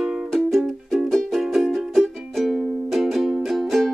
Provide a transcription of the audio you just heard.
(no speech)